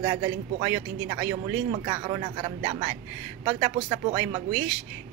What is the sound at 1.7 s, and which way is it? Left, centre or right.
Speech, centre.